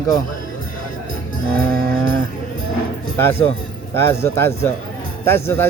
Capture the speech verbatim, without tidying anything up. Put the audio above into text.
Ko. Ah, taso, taso, taso. Taso, taso.